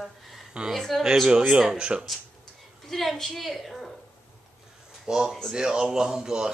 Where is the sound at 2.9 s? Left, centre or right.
Centre.